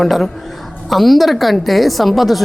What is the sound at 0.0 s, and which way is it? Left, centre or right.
A woman's voice, centre.